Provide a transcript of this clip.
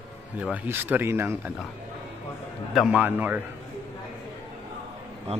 Di ba? History ng ano, The Manor.